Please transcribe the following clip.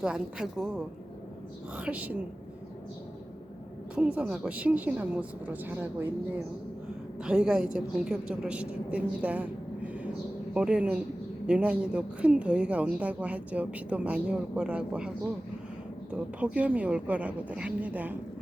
안 타고 훨씬 풍성하고 싱싱한 모습으로 자라고 있네요. 더위가 이제 본격적으로 시작됩니다. 올해는 유난히도 큰 더위가 온다고 하죠. 비도 많이 올 거라고 하고 또 폭염이 올 거라고들 합니다.